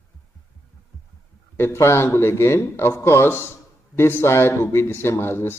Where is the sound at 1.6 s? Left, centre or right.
Left.